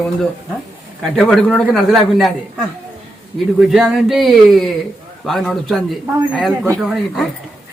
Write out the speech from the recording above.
ముందు కట్టె పడుకున్నాడికి నడచలేకున్నది. వీటికి వచ్చానంటే బాగా నడుస్తుంది. కొట్టమని.